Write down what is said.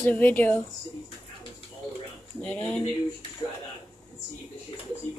The video. And then.